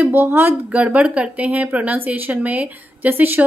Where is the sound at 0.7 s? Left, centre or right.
Right.